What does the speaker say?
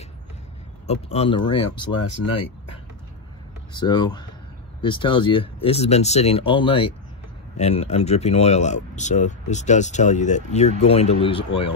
Up on the ramps last night. So this tells you this has been sitting all night and I'm dripping oil out. So this does tell you that you're going to lose oil.